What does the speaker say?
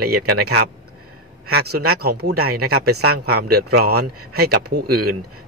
ละเอียดกันนะครับ หากสุนัขของผู้ใดนะครับไปสร้างความเดือดร้อนให้กับผู้อื่น